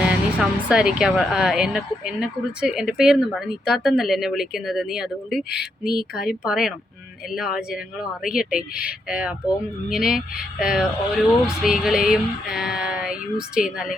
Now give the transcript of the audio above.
നീ സംസാരിക്കുക, എന്നെക്കുറിച്ച് എന്റെ പേരൊന്നും പറ, നീ ഇത്താത്തെന്നല്ലേ എന്നെ വിളിക്കുന്നത്, നീ അതുകൊണ്ട് നീ ഈ കാര്യം പറയണം, എല്ലാ ജനങ്ങളും അറിയട്ടെ. അപ്പോൾ ഇങ്ങനെ ഓരോ സ്ത്രീകളെയും യൂസ് ചെയ്യുന്ന അല്ലെങ്കിൽ.